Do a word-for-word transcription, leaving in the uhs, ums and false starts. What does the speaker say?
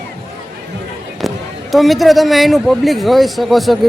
તો મિત્રો, તમે અહીંનું પબ્લિક જોઈ શકો છો.